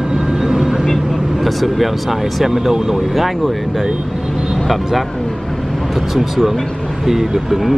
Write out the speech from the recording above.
Thật sự View Sai xem đến đâu nổi gai người đến đấy, cảm giác thật sung sướng khi được đứng.